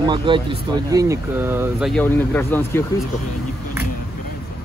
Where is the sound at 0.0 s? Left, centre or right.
Centre.